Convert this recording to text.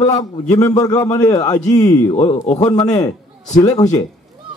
Ji member gila mane aji okhon mane select hoise.